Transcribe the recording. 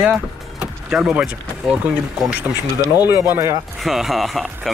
Ya. Gel babacığım. Orkun gibi konuştum şimdi de, ne oluyor bana ya?